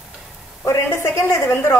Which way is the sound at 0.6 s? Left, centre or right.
Left.